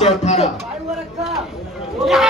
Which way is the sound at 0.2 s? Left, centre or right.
Left.